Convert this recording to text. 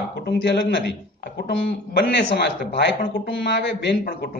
કુટુંબથી અલગ નથી. આ કુટુંબ બંને સમાજ, ભાઈ પણ કુટુંબમાં આવે, બેન પણ કુટુંબ.